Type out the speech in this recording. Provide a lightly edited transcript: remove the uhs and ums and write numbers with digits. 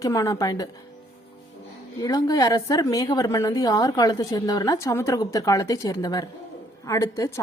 முக்கியமான பாயிண்ட், இலங்கை அரசர் மேகவர்மன் வந்து யார் காலத்தை சேர்ந்தவர்னா சமுத்திரகுப்தர் காலத்தை சேர்ந்தவர். அடுத்து